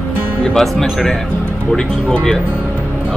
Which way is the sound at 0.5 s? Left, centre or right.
Centre.